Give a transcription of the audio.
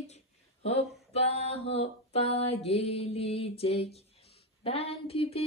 Hoppa hoppa gelecek. Ben pipe.